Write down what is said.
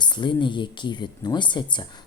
Рослини, які відносяться